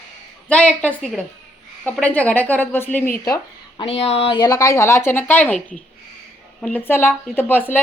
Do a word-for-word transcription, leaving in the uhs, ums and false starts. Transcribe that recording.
जा एकटाच तिकडं. कपड्यांच्या घड्या करत बसले मी इथं आणि अं, याला काय झालं अचानक काय माहिती. म्हटलं चला, इथं बसलाय.